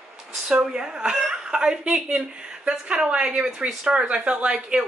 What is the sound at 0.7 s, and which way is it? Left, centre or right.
A woman's voice, centre.